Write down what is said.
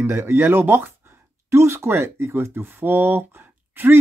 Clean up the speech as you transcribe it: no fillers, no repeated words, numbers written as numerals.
In the yellow box, 2 squared equals to 4, 3